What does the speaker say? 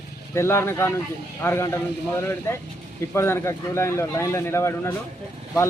తెల్లారిన కాడ నుంచి 6 గంటల నుంచి మొదలు పెడితే ఇప్పటిదాకా క్యూ లైన్లో నిలబడి ఉన్నారు. వాళ్ళ.